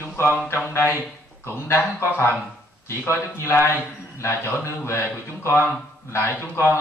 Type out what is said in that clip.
Chúng con trong đây cũng đáng có phần, chỉ có Đức Như Lai là chỗ nương về của chúng con. Lại chúng con.